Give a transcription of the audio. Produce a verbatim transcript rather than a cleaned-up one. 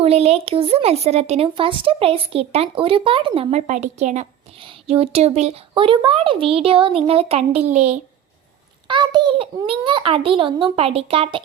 സ്കൂളിലെ quiz മത്സരത്തിനും first prize കിട്ടാൻ ഒരുപാട് നമ്മൾ പഠിക്കണം. യൂട്യൂബിൽ ഒരുപാട് വീഡിയോ നിങ്ങൾ കണ്ടില്ലേ? അതിൽ നിങ്ങൾ അതിലൊന്നും പഠിക്കാത്ത.